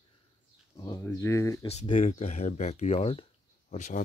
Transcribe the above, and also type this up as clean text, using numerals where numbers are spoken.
और ये इस डेरे का है बैकयार्ड और साथ।